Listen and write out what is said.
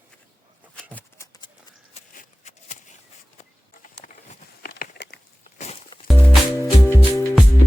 Так що.